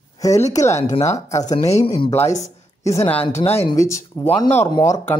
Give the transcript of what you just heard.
Helical antenna, as the name implies, is an antenna in which one or more